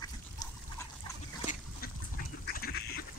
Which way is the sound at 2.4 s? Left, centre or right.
Left.